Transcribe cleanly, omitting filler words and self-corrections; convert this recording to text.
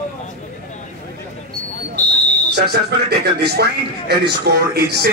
Successfully taken this point and score is.